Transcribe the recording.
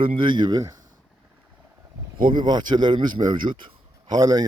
Göründüğü gibi hobi bahçelerimiz mevcut. Halen.